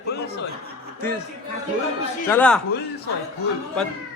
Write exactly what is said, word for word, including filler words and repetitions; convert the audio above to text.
ती- चला. फुल सोय, फुल. पण.